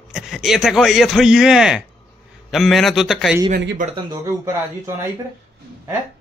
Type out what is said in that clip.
ये देखो, ये तो ये है। जब मैंने तो तक कही मैंने कि बर्तन धो के ऊपर आ जी चौनाई फिर है।